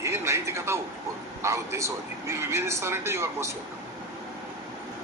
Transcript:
ఏ నైతికత ఒప్పుకోదు. నా ఉద్దేశం అది. మీరు విభేదిస్తానంటే you are most welcome.